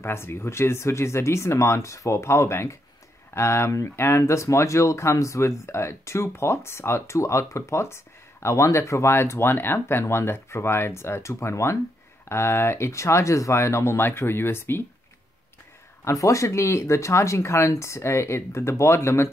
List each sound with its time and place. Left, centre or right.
0.0 s speech: left
16.0 s speech: left